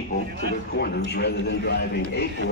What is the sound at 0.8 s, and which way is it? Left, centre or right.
A man's voice, left.